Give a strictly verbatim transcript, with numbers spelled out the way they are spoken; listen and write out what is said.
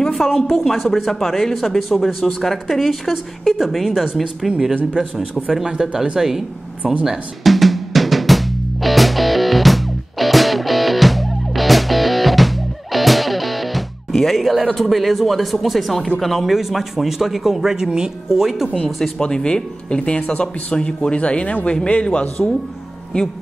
Vai falar um pouco mais sobre esse aparelho, saber sobre as suas características e também das minhas primeiras impressões. Confere mais detalhes aí, vamos nessa. E aí galera, tudo beleza? O Anderson Conceição aqui do canal Meu Smartphone. Estou aqui com o Redmi oito, como vocês podem ver. Ele tem essas opções de cores aí, né? O vermelho, o azul e o